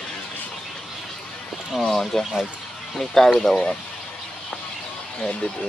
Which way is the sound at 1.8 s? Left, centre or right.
Centre.